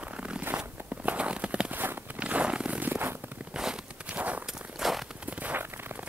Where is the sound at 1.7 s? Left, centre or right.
Right.